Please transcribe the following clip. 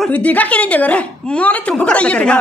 देखा कि नहीं देखा रे? मारे तुमको।